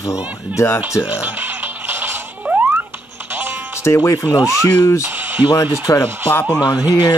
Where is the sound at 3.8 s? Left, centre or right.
Left.